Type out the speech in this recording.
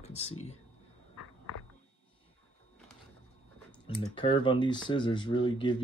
You can see. And the curve on these scissors really give